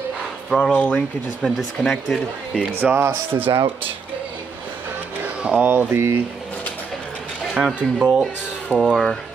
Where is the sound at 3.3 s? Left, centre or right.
Right.